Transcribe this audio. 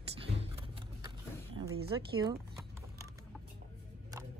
And these are cute.